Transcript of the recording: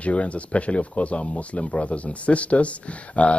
Nigerians, especially, of course, our Muslim brothers and sisters.